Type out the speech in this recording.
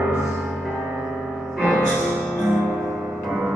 (no speech)